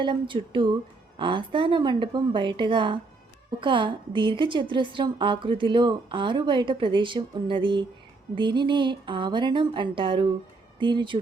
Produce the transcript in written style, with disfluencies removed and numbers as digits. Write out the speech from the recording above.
చుట్టూ ఆస్థాన మండపం బయటగా ఒక దీర్ఘచతురస్రం ఆకృతిలో ఆరు బయట ప్రదేశం ఉన్నది. దీనినే ఆవరణం అంటారు. దీని.